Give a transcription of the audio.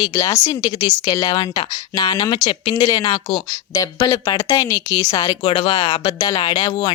Glass ఇంటికి తీసుకెళ్ళావంట, నానమ్మ చెప్పిందిలే నాకు, దెబ్బలు పడతాయి నీకు ఈసారి గొడవ అబద్ధాలు ఆడావు.